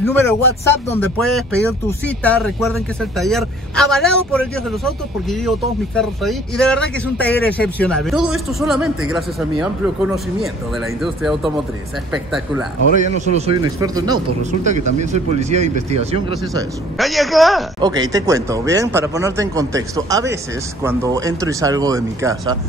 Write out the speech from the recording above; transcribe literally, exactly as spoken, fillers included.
Número de WhatsApp donde puedes pedir tu cita. Recuerden que es el taller avalado por el Dios de los Autos, porque yo llevo todos mis carros ahí y de verdad que es un taller excepcional. Todo esto solamente gracias a mi amplio conocimiento de la industria automotriz. Espectacular. Ahora ya no solo soy un experto en autos, resulta que también soy policía de investigación gracias a eso. ¡Ay, acá! Ok, te cuento, bien, para ponerte en contexto. A veces cuando entro y salgo de mi casa,